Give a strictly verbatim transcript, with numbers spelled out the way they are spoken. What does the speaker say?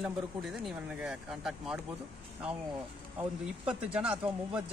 Number ಕೂಡ ಇದೆ, ನೀವು ನನಗೆ ಕಾಂಟ್ಯಾಕ್ಟ್ ಮಾಡ್ಬೋದು. ನಾವು ಒಂದು ಇಪ್ಪತ್ತು ಜನ ಅಥವಾ ಮೂವತ್ತು.